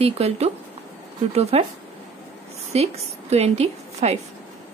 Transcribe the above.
Equal to root over 625.